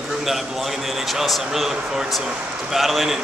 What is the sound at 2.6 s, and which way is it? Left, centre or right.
Speech, centre.